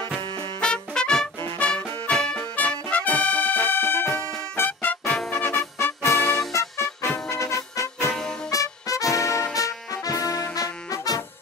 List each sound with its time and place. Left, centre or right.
0.6 s music: centre; by 5.9 s left
6.0 s music: centre
6.5 s music: left